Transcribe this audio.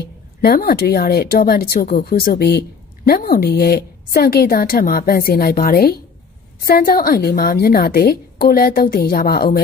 လမ်းမှာတွေ့ရတဲ့တောပန်းတချို့ကိုခူးဆွတ်ပြီးနတ်မောင်တွေရဲ့စံကေသားထက်မှာပန်စင်လိုက်ပါတယ်။စမ်းချောင်းအိုင်လေးမှာမျက်နှာသေးကိုလဲတုတ်တင်ရပါအောင်မယ်။